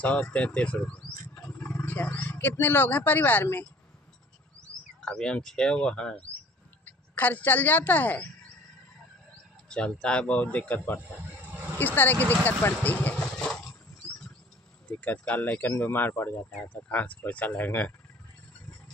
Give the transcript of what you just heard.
133 रुपये। अच्छा, कितने लोग हैं परिवार में? अभी हम 6 गो हैं। खर्च चल जाता है? चलता है, बहुत दिक्कत पड़ता है। किस तरह की दिक्कत पड़ती है? दिक्कत का लेकिन बीमार पड़ जाता है तो कहाँ से पैसा लेंगे।